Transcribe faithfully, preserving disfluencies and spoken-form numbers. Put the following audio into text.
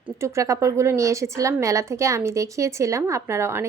টুকরা কাপড়গুলো নিয়ে এসেছিলাম মেলা থেকে, আমি দেখিয়েছিলাম, আপনারা অনেক।